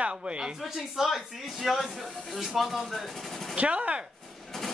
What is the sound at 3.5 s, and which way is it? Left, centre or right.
Speech, right.